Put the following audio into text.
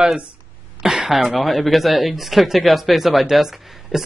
I don't know, because I just kept taking up space on my desk.